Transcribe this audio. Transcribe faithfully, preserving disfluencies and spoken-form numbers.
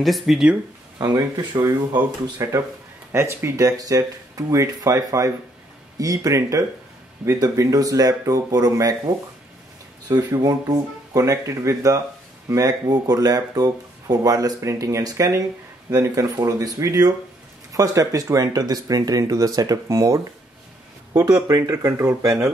In this video, I'm going to show you how to set up H P DeskJet two eight five five E printer with the Windows laptop or a MacBook. So if you want to connect it with the MacBook or laptop for wireless printing and scanning, then you can follow this video. First step is to enter this printer into the setup mode. Go to the printer control panel.